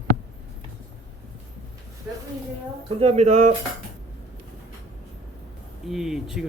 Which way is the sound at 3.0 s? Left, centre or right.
Right.